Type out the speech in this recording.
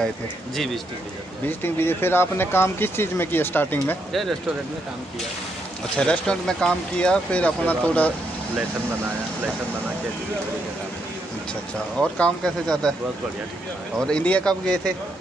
आए थे? जी, visiting visa. Visiting visa. फिर आपने काम किस चीज़ में किया स्टार्टिंग में? ये रेस्टोरेंट में काम किया। अच्छा, रेस्टोरेंट में काम किया, फिर अपना थोड़ा लाइसेंस बनाया, लाइसेंस बना के डिलीवरी का काम किया। अच्छा, और काम कैसे चलता है? बहुत बढ़िया, ठीक है। और इंडिया कब गए थे?